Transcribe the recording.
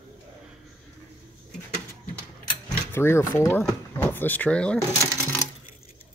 3 or 4 off this trailer.